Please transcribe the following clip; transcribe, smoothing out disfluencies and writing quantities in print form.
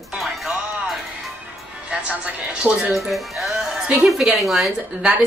Oh my god. That sounds like an Pause really quick. Speaking of forgetting lines, that is